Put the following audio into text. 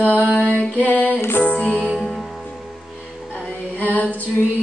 Darkest sea, I have dreamed.